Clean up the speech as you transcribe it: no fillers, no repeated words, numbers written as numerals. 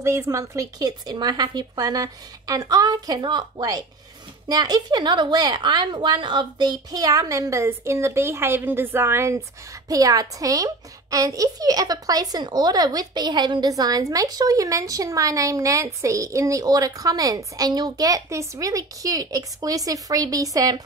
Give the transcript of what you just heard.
These monthly kits in my Happy Planner, and I cannot wait. Now, if you're not aware, I'm one of the PR members in the Beehaven Designs PR team, and if you ever place an order with Beehaven Designs, make sure you mention my name, Nancy, in the order comments, and you'll get this really cute exclusive freebie sampler.